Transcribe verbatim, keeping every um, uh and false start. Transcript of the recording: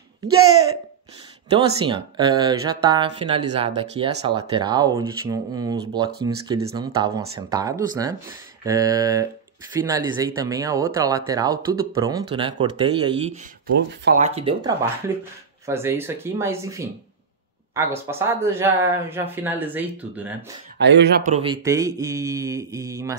Yeah! Então assim, ó, uh, já tá finalizada aqui essa lateral, onde tinha uns bloquinhos que eles não estavam assentados, né? Uh, finalizei também a outra lateral, tudo pronto, né? Cortei aí, vou falar que deu trabalho fazer isso aqui, mas enfim, águas passadas, já, já finalizei tudo, né? Aí eu já aproveitei e, e